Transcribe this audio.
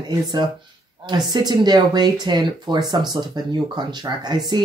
Is sitting there waiting for some sort of a new contract. I see.